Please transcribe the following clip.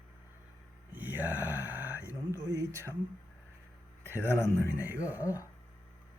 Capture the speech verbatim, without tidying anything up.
이야, 이놈도 이 참 대단한 놈이네 이거.